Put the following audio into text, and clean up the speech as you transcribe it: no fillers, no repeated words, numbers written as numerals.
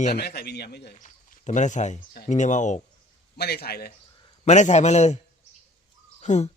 แต่ไม่ได้ใส่วีเนียมไม่เฉย แต่ไม่ได้ใส่ ใช่ มีเนียมเอาออก ไม่ได้ใส่เลย ไม่ได้ใส่มาเลยฮึ